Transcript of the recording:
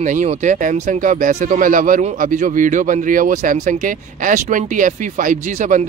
नहीं होते। सैमसंग का वैसे तो मैं लवर हूँ, अभी जो वीडियो बन रही है वो सैमसंग के S20 FE 5G से बन